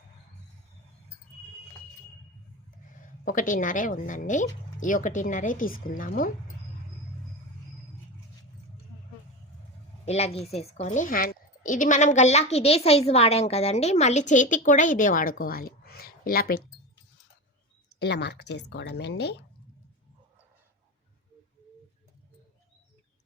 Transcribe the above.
1.5 ఉందండి. ఈ 1.5 తీసుకుందాము. ఇలా గీసేసుకొని హ్యాండ్ ఇది మనం గల్లాకి ఇదే సైజు వాడాం కదండి, మళ్ళీ చేతికి కూడా ఇదే వాడుకోవాలి. ఇలా పెట్టి ఇలా మార్క్ చేసుకోవడమే అండి.